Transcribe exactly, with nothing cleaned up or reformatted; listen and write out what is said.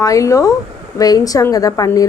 ఆయిల్లో వేయించాం కదా పన్నీర్.